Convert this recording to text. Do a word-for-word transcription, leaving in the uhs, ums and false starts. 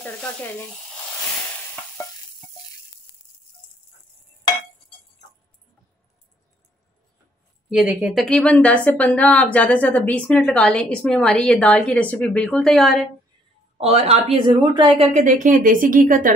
तड़का कह लें। ये देखें तकरीबन दस से पंद्रह, आप ज़्यादा से ज़्यादा बीस मिनट लगा लें, इसमें हमारी ये दाल की रेसिपी बिल्कुल तैयार है। और आप ये ज़रूर ट्राई करके देखें। देसी घी का तड़का।